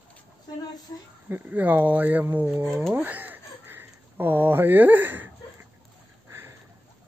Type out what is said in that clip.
Você não é feio? Olha, amor. Olha.